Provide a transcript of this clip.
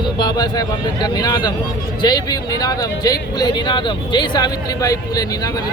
బాబాసాహెబ్ అంబేద్కర్ నినాదం, జై భీమ్ నినాదం, జై పూలే నినాదం, జై సావిత్రిబాయి పూలే నినాదం.